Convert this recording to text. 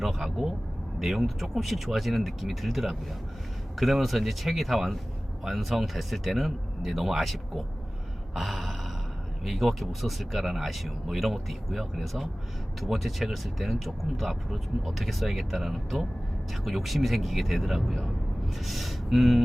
들어가고 내용도 조금씩 좋아지는 느낌이 들더라고요. 그러면서 이제 책이 다 완성됐을 때는 이제 너무 아쉽고, 아, 왜 이거밖에 못 썼을까라는 아쉬움 뭐 이런 것도 있고요. 그래서 두 번째 책을 쓸 때는 조금 더 앞으로 좀 어떻게 써야겠다라는 또 자꾸 욕심이 생기게 되더라고요.